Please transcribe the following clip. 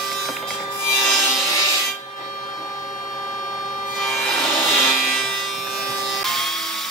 (no speech)